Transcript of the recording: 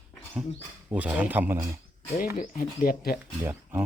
โอ้ สถานธรรมขนาดนี้ เอ้ย เดือดแท้ เดือด เอา